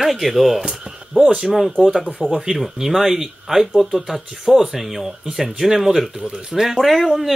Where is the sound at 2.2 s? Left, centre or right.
Centre.